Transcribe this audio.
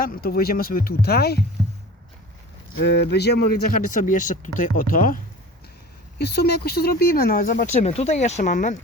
To wejdziemy sobie tutaj. Będziemy mogli zahaczyć sobie jeszcze tutaj o to. I w sumie jakoś to zrobimy, no zobaczymy. Tutaj jeszcze mamy.